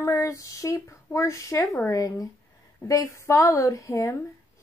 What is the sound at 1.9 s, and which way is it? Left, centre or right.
A woman's voice, left.